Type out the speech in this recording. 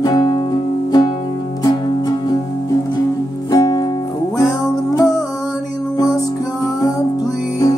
Well, the morning was complete.